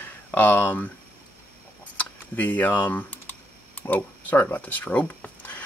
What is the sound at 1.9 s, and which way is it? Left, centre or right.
Computer keyboard, left.